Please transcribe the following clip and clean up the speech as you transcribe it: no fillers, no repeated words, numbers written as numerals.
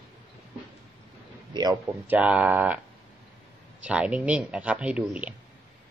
เดี๋ยวผมจะ ฉายนิ่งๆนะครับ ให้ดูเหรียญ